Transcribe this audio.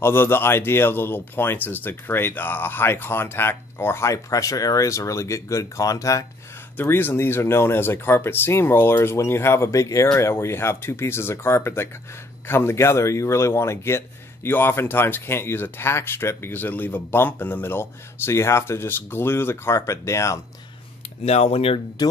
Although the idea of the little points is to create high contact or high pressure areas to really get good contact. The reason these are known as a carpet seam roller is when you have a big area where you have two pieces of carpet that come together, you really want to get, you oftentimes can't use a tack strip because it'll leave a bump in the middle, so you have to just glue the carpet down. Now, when you're doing